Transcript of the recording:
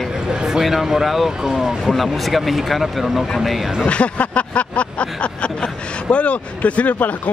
Fui enamorado con la música mexicana, pero no con ella, ¿no? Bueno, te sirve para